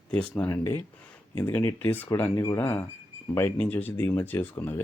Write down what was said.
తీస్తున్నానండి. ఎందుకంటే ఈ ట్రీస్ కూడా అన్నీ కూడా బయట నుంచి వచ్చి దిగుమతి చేసుకున్నవి.